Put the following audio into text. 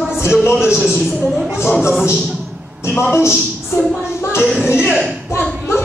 Dis au nom de Jésus. Ferme ta bouche. Dis ma bouche. Say my mouth. Que rien That.